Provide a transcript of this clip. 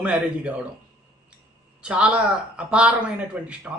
Marriage కావడం చాలా అపారమైనటువంటి ఇష్టం.